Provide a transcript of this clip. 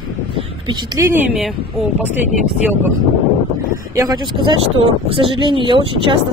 Впечатлениями о последних сделках. Я хочу сказать, что, к сожалению, я очень часто